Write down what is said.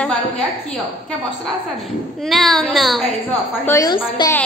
O barulho é aqui, ó. Quer mostrar, Sarinha? Não, não. Pés, ó, foi os pés.